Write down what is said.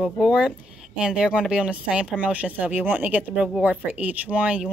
Reward, and they're going to be on the same promotion. So if you want to get the reward for each one, you